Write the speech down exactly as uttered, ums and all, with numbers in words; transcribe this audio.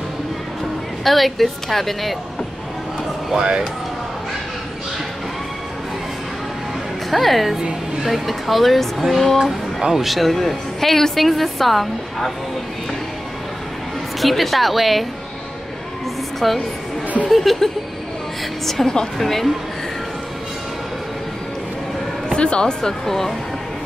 I like this cabinet. Why? Cause like the color is cool. Oh shit, look at this. Hey, who sings this song? Avril Lavigne. Let's keep it that way. This is close. Just trying to walk him in. This is also cool.